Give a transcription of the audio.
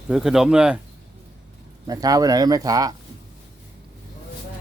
ซื้อขนมเลย แม่ค้าไปไหนแม่ค้า